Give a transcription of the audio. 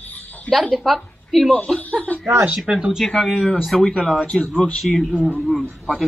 Dar, de fapt, filmăm. Da, și pentru cei care se uită la acest vlog și poate